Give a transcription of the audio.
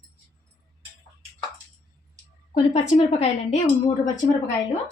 కొన్ని పచ్చిమిరపకాయలు అండి, 3 పచ్చిమిరపకాయలు.